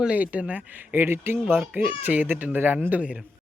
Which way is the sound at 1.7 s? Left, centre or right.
Right.